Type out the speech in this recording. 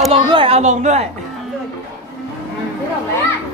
เอาลงด้วย เอาลงด้วย